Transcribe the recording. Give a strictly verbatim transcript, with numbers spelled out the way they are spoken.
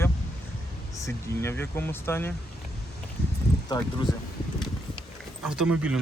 Сидіння в якому стані. Так, друзі. Автомобіль.